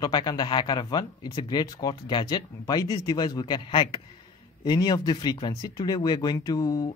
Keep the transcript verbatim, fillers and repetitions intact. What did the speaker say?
Pack on the HackRF One. It's a great Scott gadget. By this device we can hack any of the frequency. Today we are going to